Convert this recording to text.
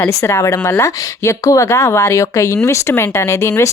కలిసి రావడం వల్ల ఎక్కువగా వారి యొక్క ఇన్వెస్ట్మెంట్ అనేది.